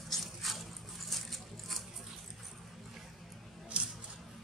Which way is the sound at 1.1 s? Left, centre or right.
Centre.